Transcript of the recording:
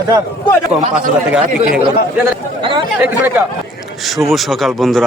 কম 5000 টাকা বিক্রি হয়ে গেল। শুভ সকাল বন্ধুরা।